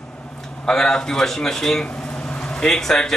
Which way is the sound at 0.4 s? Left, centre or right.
Centre.